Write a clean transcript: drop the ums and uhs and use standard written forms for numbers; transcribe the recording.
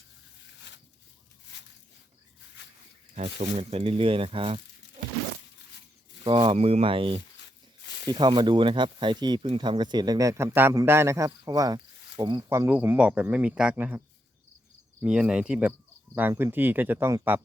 หาชมกันไปเรื่อยๆนะครับ ก็มือใหม่ ที่เข้ามาดูนะครับ ใครที่เพิ่งทำเกษตรแรกๆทำตามผมได้นะครับ เพราะว่าผมความรู้ผมบอกแบบไม่มีกั๊กนะครับ มีอันไหนที่แบบบางพื้นที่ก็จะต้องปรับ